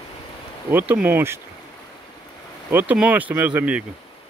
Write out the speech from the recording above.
Outro monstro. Outro monstro, meus amigos.